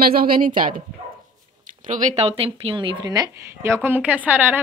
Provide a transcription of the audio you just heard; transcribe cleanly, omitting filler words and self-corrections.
Mais organizado. Aproveitar o tempinho livre, né? E olha como que essa arara.